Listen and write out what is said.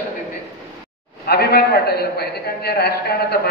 तिथे अभिमान वाटायला पाहिजे, कारण त्या राजकारणाचा.